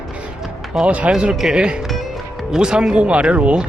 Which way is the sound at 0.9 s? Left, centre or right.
Right.